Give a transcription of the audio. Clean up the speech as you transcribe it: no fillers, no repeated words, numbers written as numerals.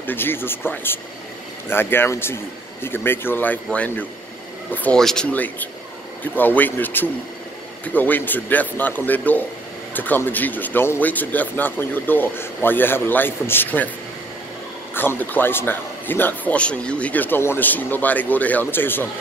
To Jesus Christ. And I guarantee you, he can make your life brand new before it's too late. People are waiting till death knock on their door to come to Jesus. Don't wait till death knock on your door while you have life and strength. Come to Christ now. He's not forcing you. He just don't want to see nobody go to hell. Let me tell you something.